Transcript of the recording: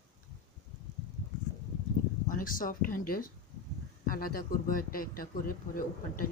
অনেক সফট হ্যান্ডের, আলাদা করবো একটা একটা করে, পরে উপরটা।